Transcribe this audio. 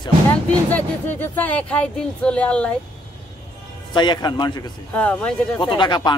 এখন দিন যাইতেছে যে চায় খাই দিন চলে আল্লাহ। চাইয়া খান মানুষের কাছে? হ্যাঁ, মানুষের কাছে। কত টাকা পান?